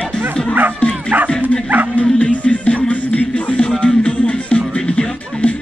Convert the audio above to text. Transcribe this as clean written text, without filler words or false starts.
So discreet. Technicolor laces in my sneakers, so you know I'm stupid. Yep.